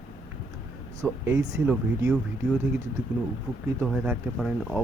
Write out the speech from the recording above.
So এই ছিল video. Video থেকে যদি কোনো উপকৃত হয়ে থাকতে পারেন,